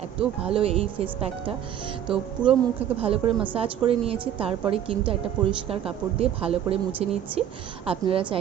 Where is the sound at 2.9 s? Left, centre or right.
Right.